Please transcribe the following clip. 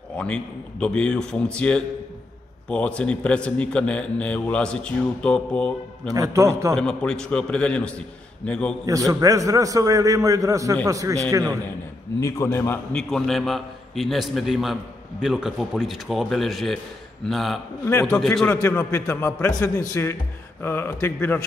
Oni dobijaju funkcije po oceni predsednika, ne ulazeći u to prema političkoj opredeljenosti. Nego, jesu bez dresova ili imaju dresove pa su ih skinuli? Ne. Niko nema i ne sme da ima bilo kakvo političko obeležje na... Ne, to figurativno pitam, a predsednici tih biračkih